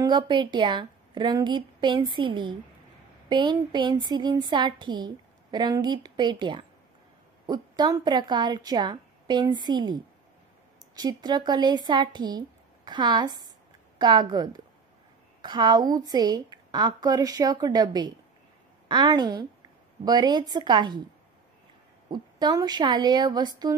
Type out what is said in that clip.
रंगपेट्या, रंगीत पेन्सिली, पेन पेन्सिलींसाठी रंगीत पेट्या, उत्तम प्रकारच्या पेन्सिली, चित्रकलेसाठी खास कागद, खाऊचे आकर्षक डबे आणि बरेच काही. उत्तम शालेय वस्तू.